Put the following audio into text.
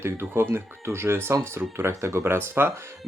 Tych duchownych, którzy są w strukturach tego bractwa.